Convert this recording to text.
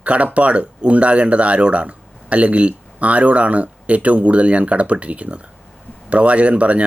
കടപ്പാട് ഉണ്ടാകേണ്ടത് ആരോടാണ്? അല്ലെങ്കിൽ ആരോടാണ് ഏറ്റവും കൂടുതൽ ഞാൻ കടപ്പെട്ടിരിക്കുന്നത്? പ്രവാചകൻ പറഞ്ഞ